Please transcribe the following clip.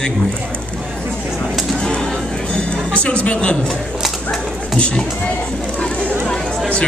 Segue. This song's about love and shit.